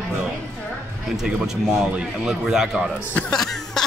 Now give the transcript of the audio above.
And take a bunch of Molly, and look where that got us.